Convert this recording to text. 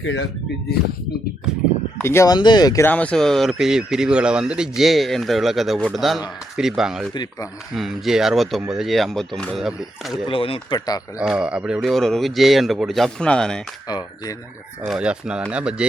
கிழக்கு ஜே. இங்கே வந்து கிராம சேவகர் பிரிவுகளை வந்துட்டு ஜே என்ற விளக்கத்தை போட்டு தான் பிரிப்பாங்க. பிரிப்பாங்க. ஜே 69, ஜே 59 அப்படி. அதுக்குள்ள கொஞ்சம் உட்பட்டாக்கள். அப்படி அப்படி ஒரு ஒரு ஜே என்று போட்டு ஜஃப்னா தானே? ஓ, ஜே. ஓ, ஜஃப்னா தானே. அப்போ ஜே.